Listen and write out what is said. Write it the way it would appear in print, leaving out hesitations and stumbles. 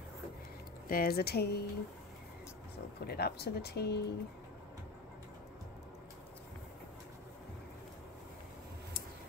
There's a T. So we'll put it up to the T.